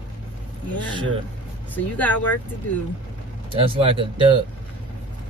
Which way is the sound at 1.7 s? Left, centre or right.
Centre.